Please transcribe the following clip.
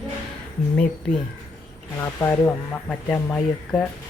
ഉമ്മയും ഉപ്പയും എളാപ്പാരും അമ്മ മറ്റേ അമ്മായിയൊക്കെ.